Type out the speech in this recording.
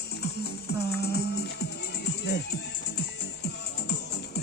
De.